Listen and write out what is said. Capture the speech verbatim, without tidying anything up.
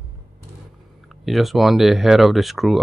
You just want the head of the screw.